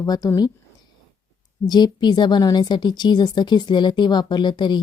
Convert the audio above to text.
किंवा तुम्ही जे पिझ्झा बनवण्यासाठी चीज असतं खिसलेलं ते वापरलं तरी.